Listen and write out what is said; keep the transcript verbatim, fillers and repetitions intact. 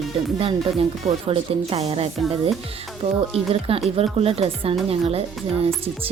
ഇതാണ് കേട്ടോ ഞങ്ങൾക്ക് പോർട്ട്ഫോളിയോത്തിന് തയ്യാറാക്കേണ്ടത്. അപ്പോൾ ഇവർക്ക് ഇവർക്കുള്ള ഡ്രസ്സാണ് ഞങ്ങൾ സ്റ്റിച്ച്.